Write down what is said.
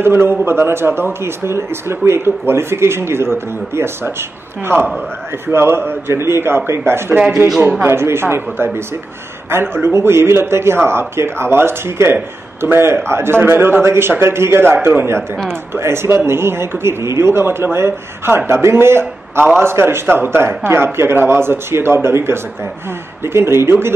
तो मैं लोगों को बताना चाहता हूँ कि इसमें इसके लिए कोई एक तो क्वालिफिकेशन की ज़रूरत नहीं होती एज सच। हाँ, if you have generally एक आपका एक बैचलर डिग्री हो, ग्रेजुएशन एक होता है बेसिक। एंड लोगों को ये भी लगता है कि हाँ आपकी एक आवाज़ ठीक है तो मैं, जैसे पहले होता था कि शक्ल ठीक है तो एक्टर बन जाते हैं, तो ऐसी बात नहीं है, क्योंकि रेडियो का मतलब है, हाँ डबिंग में आवाज़ का रिश्ता होता है कि आपकी अगर आवाज़ अच्छी है तो आप डबिंग कर सकते हैं, लेकिन रेडियो की।